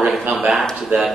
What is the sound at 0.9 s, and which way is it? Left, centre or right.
Speech, right.